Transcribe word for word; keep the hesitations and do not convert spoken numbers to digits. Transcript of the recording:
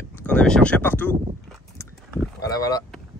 qu'on avait cherché partout. Voilà, voilà.